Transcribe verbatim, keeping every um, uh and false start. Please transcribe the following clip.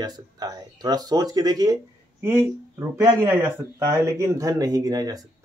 जा सकता है। थोड़ा सोच के देखिए कि रुपया गिना जा सकता है लेकिन धन नहीं गिना जा सकता।